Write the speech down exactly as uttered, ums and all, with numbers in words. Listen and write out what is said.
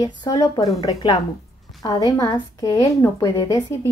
Solo por un reclamo. Además, que él no puede decidir.